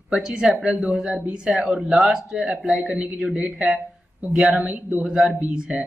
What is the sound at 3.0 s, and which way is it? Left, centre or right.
A man's voice, centre.